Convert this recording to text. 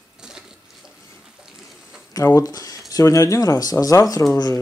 А вот сегодня один раз, а завтра уже.